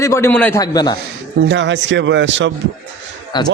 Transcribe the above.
Body মনে হয় থাকবে না। না, আজকে সব। আচ্ছা।